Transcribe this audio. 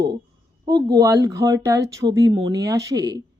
ও গোয়াল ঘরটার ছবি মনে আসে।